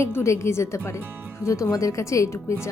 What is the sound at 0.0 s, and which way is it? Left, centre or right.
Speech, left.